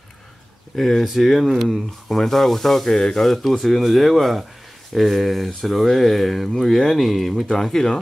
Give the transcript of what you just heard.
Si bien comentaba Gustavo que el caballo estuvo sirviendo yegua, se lo ve muy bien y muy tranquilo, ¿no?